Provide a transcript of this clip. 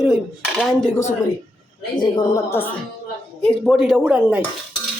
রাইন দিয়ে গোসল করি, যে গরম লাগতেছে, এই বডিটা উড়ান নাই।